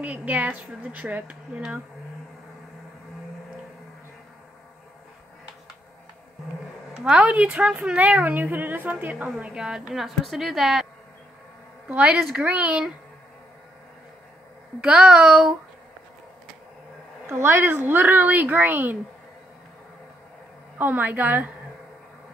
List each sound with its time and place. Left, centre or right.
0.0 s speech: centre
6.9 s a woman's voice: centre
9.4 s a woman's voice: centre
11.9 s a woman's voice: centre
14.8 s a woman's voice: centre
17.3 s speech: right
20.7 s speech: right